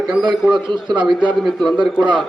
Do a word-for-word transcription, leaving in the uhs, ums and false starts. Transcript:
అందరికీ కూడా చూస్తున్న విద్యార్థి మిత్రులందరికీ కూడా.